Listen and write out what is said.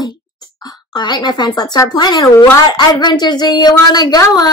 All right, my friends, let's start planning. What adventures do you want to go on?